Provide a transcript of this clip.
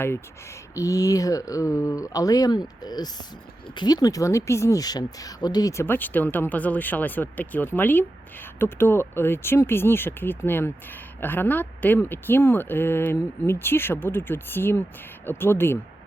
Але квітнуть вони пізніше. От дивіться, бачите, он там позалишалися от такі от малі. Тобто, чим пізніше квітне гранат, тим мільчіше будуть оці плоди.